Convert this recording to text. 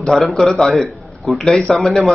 धारण करत आहेत. कुठल्याही सामान्य.